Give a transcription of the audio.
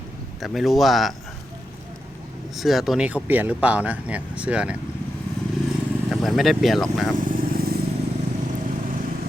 แต่ไม่รู้ว่า เสื้อตัวนี้เขาเปลี่ยนหรือเปล่านะเนี่ยเสื้อเนี่ย แต่เหมือนไม่ได้เปลี่ยนหรอกนะครับ